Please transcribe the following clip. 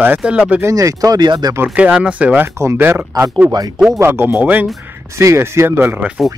Esta es la pequeña historia de por qué Ana se va a esconder a Cuba. Y Cuba, como ven, sigue siendo el refugio.